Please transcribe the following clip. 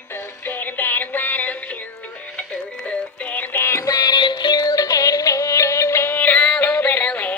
Boop, get 'em, got 'em, one, two. Boop, boop, get 'em, got 'em, one, two. And he ran and ran all over the land.